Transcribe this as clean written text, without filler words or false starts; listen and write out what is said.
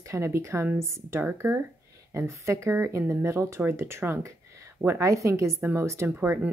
Kind of becomes darker and thicker in the middle toward the trunk. What I think is the most important